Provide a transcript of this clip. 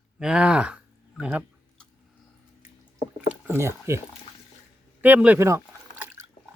นะครับ เนี่ยพี่ เต็มเลยพี่น้อง